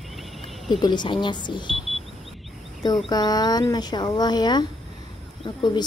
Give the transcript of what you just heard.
Di tulisannya sih. Tuh kan, Masya Allah ya. Aku bisa.